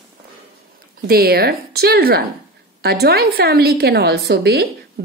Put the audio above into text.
their children. A joint family can also be